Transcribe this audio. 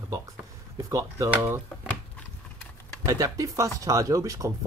The box. We've got the adaptive fast charger, which conforms.